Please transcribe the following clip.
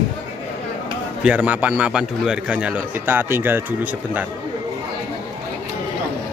Biar mapan-mapan dulu harganya, lur. Kita tinggal dulu sebentar.